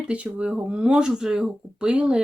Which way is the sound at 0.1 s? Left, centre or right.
Right.